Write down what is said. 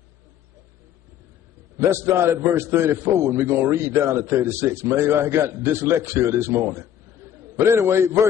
Let's start at verse 34, and we're going to read down to 36. Maybe I got dyslexia this morning. But anyway, verse